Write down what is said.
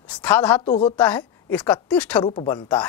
स्था धातु होता है, इसका तिष्ठ रूप बनता है।